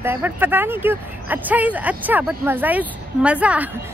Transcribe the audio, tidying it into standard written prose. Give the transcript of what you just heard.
है, बट पता नहीं क्यों अच्छा इज अच्छा, बट मज़ा इज मज़ा।